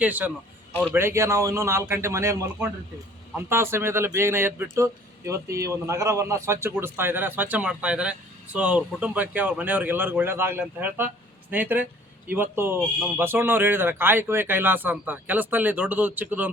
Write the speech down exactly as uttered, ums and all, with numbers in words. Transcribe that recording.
ಅವ್ರು ಬೆಳಗ್ಗೆ ನಾವು ಇನ್ನೂ ನಾಲ್ಕು ಗಂಟೆ ಮನೆಯಲ್ಲಿ ಮಲ್ಕೊಂಡಿರ್ತೀವಿ. ಅಂಥ ಸಮಯದಲ್ಲಿ ಬೇಗನೆ ಎದ್ಬಿಟ್ಟು ಇವತ್ತು ಈ ಒಂದು ನಗರವನ್ನು ಸ್ವಚ್ಛಗೊಳಿಸ್ತಾ ಇದ್ದಾರೆ, ಸ್ವಚ್ಛ ಮಾಡ್ತಾ ಇದ್ದಾರೆ. ಸೊ ಅವ್ರ ಕುಟುಂಬಕ್ಕೆ, ಅವ್ರ ಮನೆಯವ್ರಿಗೆಲ್ಲರಿಗೂ ಒಳ್ಳೇದಾಗಲಿ ಅಂತ ಹೇಳ್ತಾ, ಸ್ನೇಹಿತರೆ, ಇವತ್ತು ನಮ್ಮ ಬಸವಣ್ಣವ್ರು ಹೇಳಿದ್ದಾರೆ, ಕಾಯಕವೇ ಕೈಲಾಸ ಅಂತ. ಕೆಲಸದಲ್ಲಿ ದೊಡ್ಡದು ಚಿಕ್ಕದು.